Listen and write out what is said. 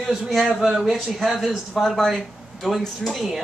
Is we actually have his divided by going through the amp.